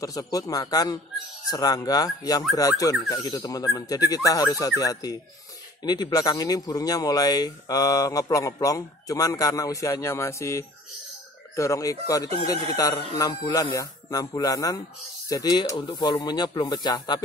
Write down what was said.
Tersebut makan serangga yang beracun kayak gitu teman-teman. Jadi kita harus hati-hati. Ini di belakang ini burungnya mulai ngeplong-ngeplong, cuman karena usianya masih dorong ekor itu mungkin sekitar 6 bulan ya, 6 bulanan. Jadi untuk volumenya belum pecah. Tapi